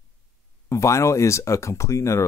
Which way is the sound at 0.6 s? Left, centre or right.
Left.